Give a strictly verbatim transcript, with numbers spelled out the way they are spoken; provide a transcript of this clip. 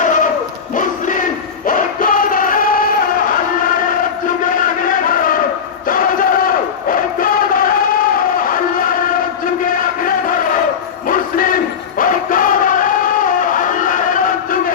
মুসলিম ঐক্য করো, আল্লাহর রজ্জুকে আঁকড়ে ধরো। চলো চলো ঐক্য করো, আল্লাহর রজ্জুকে আঁকড়ে ধরো। মুসলিম ঐক্য করো, আল্লাহর রজ্জুকে।